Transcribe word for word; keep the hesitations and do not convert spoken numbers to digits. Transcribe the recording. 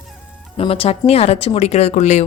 நம்ம சட்னி அரைச்சி முடிக்கிறதுக்குள்ளேயும்.